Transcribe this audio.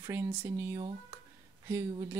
Friends in New York who